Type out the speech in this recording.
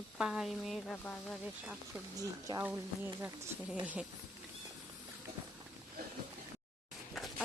পাহাড়ি মেয়েরা বাজারে শাকসবজি চাউল নিয়ে যাচ্ছে।